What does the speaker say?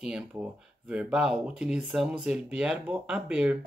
Tempo verbal, utilizamos o verbo haber.